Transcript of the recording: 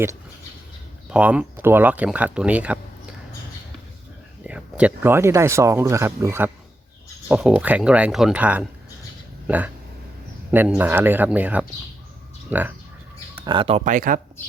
พร้อมตัวล็อกเข็มขัดตัวนี้ครับ นี่ครับ700นี่ได้ซองด้วยครับดูครับ โอ้โห แข็งแรงทนทาน นะ แน่นหนาเลยครับเนี่ยครับ นะ ต่อไปครับ